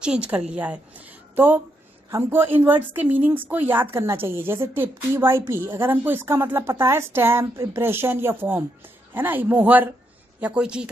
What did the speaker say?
Change कर लिया है। तो हमको इन वर्ड्स के मीनिंग्स को याद करना चाहिए। जैसे टिप, TYP, अगर हमको इसका मतलब पता है स्टैम्प, इंप्रेशन या फॉर्म, है ना, मोहर या कोई चीज।